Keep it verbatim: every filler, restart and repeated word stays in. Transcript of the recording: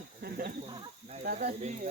दादा.